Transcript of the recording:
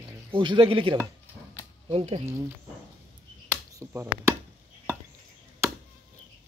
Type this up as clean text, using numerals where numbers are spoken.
ওষুধ গেলে কিরকম? সুপার হবে।